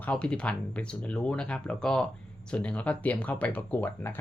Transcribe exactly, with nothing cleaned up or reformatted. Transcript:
เข้าพิพิธภัณฑ์เป็นศูนย์เรียนรู้นะครับ แล้วก็ส่วนหนึ่งเราก็เตรียมเข้าไปประกวดนะครับ